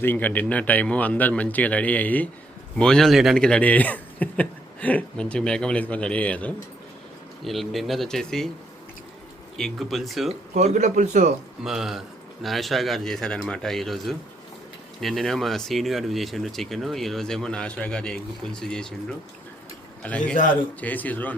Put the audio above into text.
ఇంకా dinner time, అందరు మంచిగా రెడీ అయ్యి భోజనాలు చేయడానికి రెడీ అయ్యి మంచిగా మేకప్ వేసుకొని రెడీ అయ్యారు. ఇలా డిన్నర్ వచ్చేసి ఎగ్ పులుసు, కోడిగుడ్ల పులుసు మా నాషా గారు చేశారనమాట ఈరోజు. నిన్ననే మా సీను గారు చేసిండ్రు చికెను, ఈరోజేమో నాషా గారు ఎగ్ పులుసు చేసిండ్రు. అలాగే చేసిర్రు.